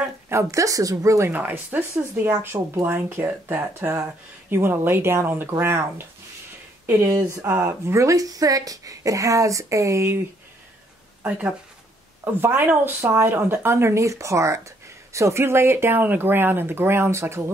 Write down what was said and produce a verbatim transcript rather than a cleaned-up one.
Now this is really nice. This is the actual blanket that uh, you want to lay down on the ground. It is uh, really thick. It has a like a, a vinyl side on the underneath part. So if you lay it down on the ground and the ground's like a little